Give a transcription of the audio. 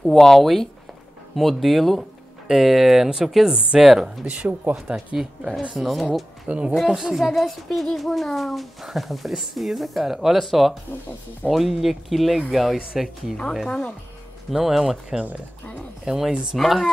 Huawei modelo não sei o que, zero. Deixa eu cortar aqui, senão eu não vou conseguir. Precisa desse perigo, não. Precisa, cara. Olha só. Não precisa. Olha que legal isso aqui, velho. É uma câmera. Não é uma câmera. Parece. É uma smart.